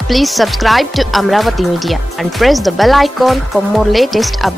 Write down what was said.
Please subscribe to Amravati Media and press the bell icon for more latest updates.